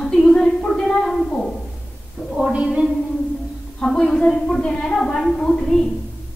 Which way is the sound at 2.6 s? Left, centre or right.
Centre.